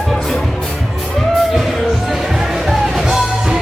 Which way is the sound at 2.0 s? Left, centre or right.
Centre.